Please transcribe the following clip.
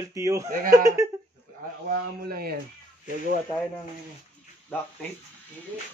LTO. Teka, hawakan mo lang yan. Gagawa tayo ng duct tape. Hindi.